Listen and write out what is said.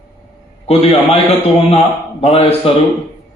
కొద్దిగా అమాయకత్వం ఉన్న బలాయిస్తారు.